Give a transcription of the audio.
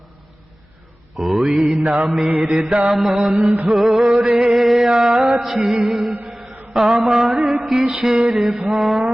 ওই নামের দামন ধরে আছি, আমার কিসের ভয়।